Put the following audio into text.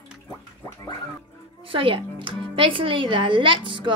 So yeah, basically that. Let's go.